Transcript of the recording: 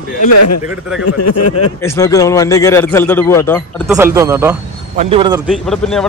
അല്ലേ? നോക്ക്, നമ്മൾ വണ്ടി കയറി അടുത്ത സ്ഥലത്തോട്ട് പോവാ കേട്ടോ. അടുത്ത സ്ഥലത്ത് വന്നു കേട്ടോ. വണ്ടി ഇവിടെ നിർത്തി. ഇവിടെ പിന്നെ.